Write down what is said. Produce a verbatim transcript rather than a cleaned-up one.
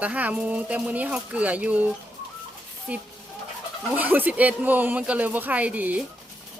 แต่ห้าโมงแต่มื้อนี้เฮาเกลืออยู่ สิบ โมงสิบเอ็ดโมงมันก็เลยบ่ค่อยดี.